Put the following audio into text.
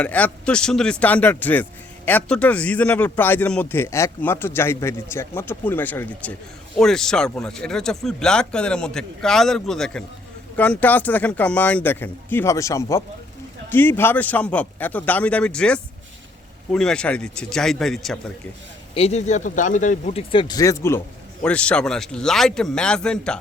এত সুন্দর standard dress এতটা রিজনেবল প্রাইজের মধ্যে একমাত্র জাহিদ ভাই দিচ্ছে, একমাত্র পূর্ণিমা শাড়ি দিচ্ছে। ওরে সর্বনাশ! এটা হচ্ছে ফুল ব্ল্যাক কালারের মধ্যে। কালারগুলো দেখেন, কন্ট্রাস্ট দেখেন, কম্বাইন্ড দেখেন, কিভাবে সম্ভব, কিভাবে সম্ভব এত দামি দামি ড্রেস পূর্ণিমা শাড়ি দিচ্ছে, জাহিদ ভাই দিচ্ছে আপনাদেরকে। এই যে যে এত দামি দামি বুটিক্সের ড্রেসগুলো, ওরে সর্বনাশ! Light magenta.